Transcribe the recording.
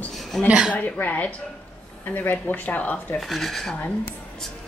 And then he dyed it red, and the red washed out after a few times.